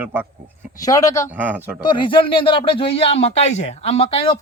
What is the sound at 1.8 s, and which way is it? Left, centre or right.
Speech, centre.